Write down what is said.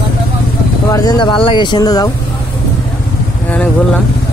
তোমার যেটা ভালো লাগে সেন্দা যাও। এখানে ঘুরলাম।